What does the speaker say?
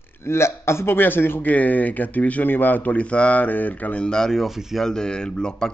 Hace poco ya se dijo que Activision iba a actualizar el calendario oficial de los packs.